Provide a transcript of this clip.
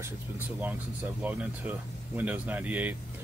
It's been so long since I've logged into Windows 98.